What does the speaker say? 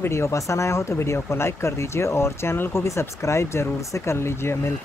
Video पसंद आया हो तो वीडियो को लाइक कर दीजिए और चैनल को भी सब्सक्राइब जरूर से कर लीजिए। मिलते।